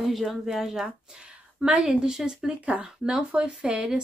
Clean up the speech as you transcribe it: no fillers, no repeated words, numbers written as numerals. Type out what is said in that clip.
Planejando viajar. Mas, gente, deixa eu explicar. Não foi férias.